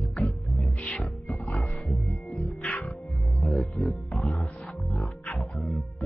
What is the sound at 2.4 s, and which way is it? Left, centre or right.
Music, left.